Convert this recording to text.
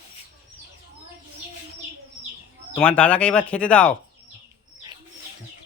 তোমার দাদাকে এবার খেতে দাও।